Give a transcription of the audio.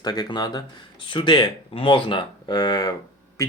Так як треба. Сюди можна.